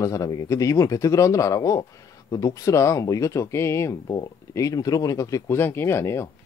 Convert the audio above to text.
사람에게. 근데 이분은 배틀그라운드는 안 하고 그 녹스랑 뭐 이것저것 게임 뭐 얘기 좀 들어보니까 그렇게 고사한 게임이 아니에요.